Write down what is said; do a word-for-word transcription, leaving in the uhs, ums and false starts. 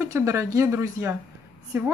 Здравствуйте, дорогие друзья! Сегодня